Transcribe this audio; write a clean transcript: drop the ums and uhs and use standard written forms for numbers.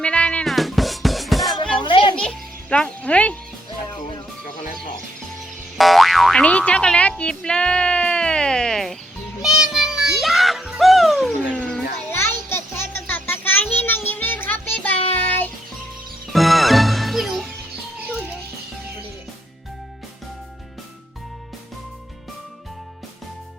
ไม่ได้แน่นอน ลองชิมดิ ลอง เฮ้ย ช็อกโกแลตบอก อันนี้ช็อกโกแลตหยิบเลย แมงอะไร กดไลค์กดแชร์กดติดตามให้นางยิ้มด้วยนะครับบ๊ายบาย ผู้อยู่